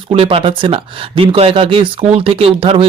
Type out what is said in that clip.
স্কুলে পাঠাচ্ছে না। দিন কয়েক আগে স্কুল থেকে উদ্ধার হয়ে।